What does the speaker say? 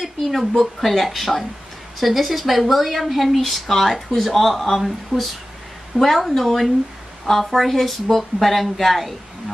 Filipino book collection. So this is by William Henry Scott, who's well known for his book Barangay.